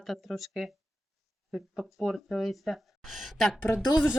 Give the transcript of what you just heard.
Трошки попортилися. Так, продовжую.